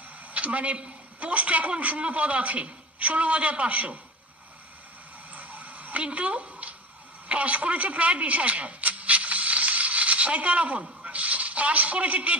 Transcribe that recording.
মানে পোস্ট এখন শূন্য পদ আছে 16,500, কিন্তু পাশ করেছে প্রায় 20,000। তাই তো আলাপন পাশ করেছে।